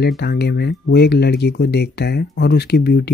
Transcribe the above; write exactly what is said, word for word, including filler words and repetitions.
टांगे में वो एक लड़की को देखता है और उसकी ब्यूटी।